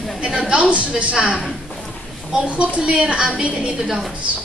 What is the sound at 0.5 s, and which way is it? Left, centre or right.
A woman's voice, right.